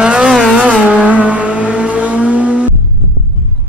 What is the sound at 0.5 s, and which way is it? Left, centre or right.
Vehicle, right.